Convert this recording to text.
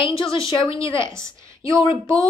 Angels are showing you this. You're a